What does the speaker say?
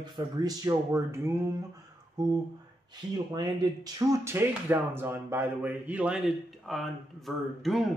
Fabricio Werdum, who he landed 2 takedowns on, by the way. He landed on Werdum.